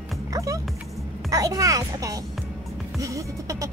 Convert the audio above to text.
Okay. Oh, it has. Okay.